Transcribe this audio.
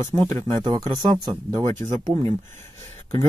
Смотрят на этого красавца, давайте запомним. Как